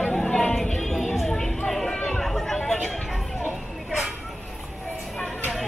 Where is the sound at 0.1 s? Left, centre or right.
Centre.